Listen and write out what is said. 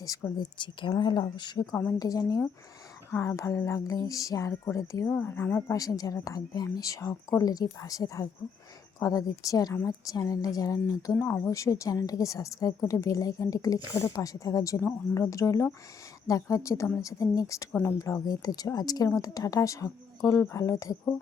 শেষ করে দিচ্ছি। কেমন হলো অবশ্যই কমেন্টে জানিও, আর ভালো লাগলে শেয়ার করে দিও। আর আমার পাশে যারা থাকবে আমি সকলেরই পাশে থাকবো, কথা দিচ্ছি। আর আমার চ্যানেলে যারা নতুন অবশ্যই চ্যানেলটাকে সাবস্ক্রাইব করে বেল আইকনটি ক্লিক করে পাশে থাকার জন্য অনুরোধ রইল। দেখা হচ্ছে তোমাদের সাথে নেক্সট কোনো ব্লগে। তো আজকের মতো টাটা, সকল ভালো থেকো।